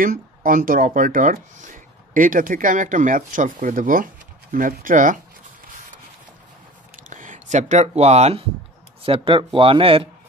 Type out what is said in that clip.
অন্তর অপারেটর, এইটা থেকে আমি একটা ম্যাথ সলভ করে দেব। ম্যাথটা চ্যাপ্টার ওয়ানের।